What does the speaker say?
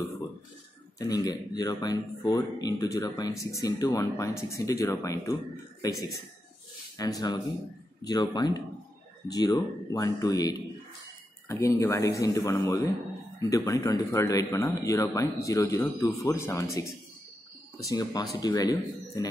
4. Then இங்கே 0.4 into 0.6 into 1.6 into 0.2 by 6. Answer நமக்கு 0.0128. Again இங்கே வேல்யூஸ் இன்ட்டு பண்ணும்போது இன்ட்டு பண்ணி 24 டிவைட் பண்ணால் 0.002476. ஃபஸ்ட் இங்கே பாசிட்டிவ் வேல்யூ, தென்.